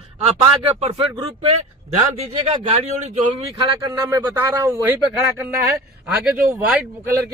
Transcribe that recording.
आप आ गए perfect group पे, ध्यान दीजिएगा, गाड़ी वाड़ी जो भी खड़ा करना मैं बता रहा हूँ वहीं पे खड़ा करना है। आगे जो व्हाइट कलर की।